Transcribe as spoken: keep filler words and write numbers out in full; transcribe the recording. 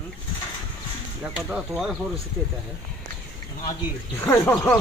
কথা তোমার পরিস্থিতি এটা। হ্যাঁ। আগে।